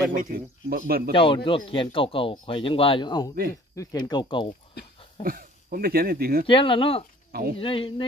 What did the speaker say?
บิ้ลไม่ถึง เบิ้ล เจ้าตัวเขียน 99 ข่อยยังว่าอยู่ เอ้า นี่ คือเขียน 99 ผมได้เขียนนี่ติเหรอ เขียนแล้วเนาะ เอา ใน